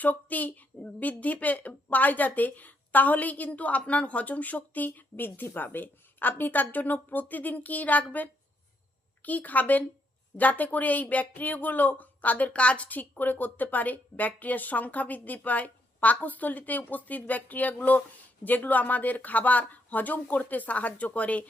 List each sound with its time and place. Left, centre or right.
0.0 s speech: left